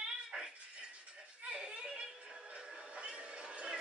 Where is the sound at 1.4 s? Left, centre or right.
Right.